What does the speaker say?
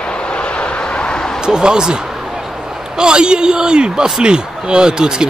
טוב ארזי. אוי אוי אוי, בפלי. אוי, טוצקי.